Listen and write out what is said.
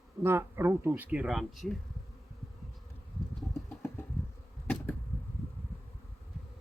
На рутовській рамці.